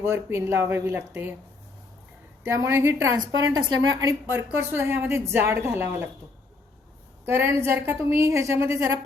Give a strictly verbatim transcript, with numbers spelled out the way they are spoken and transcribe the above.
वर पिन लावावी लागते. त्यामुळे ही ट्रान्सपरंट असल्यामुळे आणि परकरसुद्धा ह्यामध्ये जाड घालावा लागतो, कारण जर का तुम्ही ह्याच्यामध्ये जरा.